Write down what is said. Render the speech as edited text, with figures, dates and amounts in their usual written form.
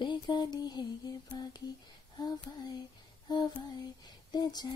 बेगानी है ये बागी हवाएं हवाएं ले।